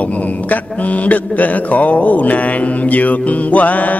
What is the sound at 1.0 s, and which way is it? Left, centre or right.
Mantra, left.